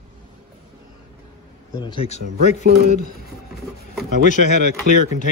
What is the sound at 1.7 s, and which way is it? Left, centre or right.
Speech, centre.